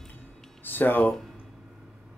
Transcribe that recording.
So.